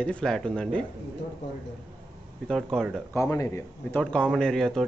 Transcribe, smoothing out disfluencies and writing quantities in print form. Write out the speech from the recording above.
ఇది ఫ్లాట్ ఉందండి. Without corridor, common area, without common ఏరియాతో.